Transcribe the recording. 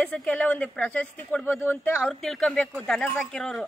ದೇಶಕ್ಕೆಲ್ಲ ಒಂದು ಪ್ರಶಸ್ತಿ ಕೊಡ್ಬೋದು ಅಂತ ಅವ್ರು ತಿಳ್ಕೊಬೇಕು ದನ ಸಾಕಿರೋರು.